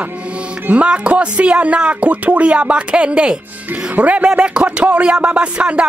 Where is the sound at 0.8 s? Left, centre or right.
Right.